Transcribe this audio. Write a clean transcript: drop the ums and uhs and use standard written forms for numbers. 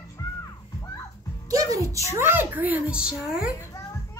Give it a try, Grandma Shark.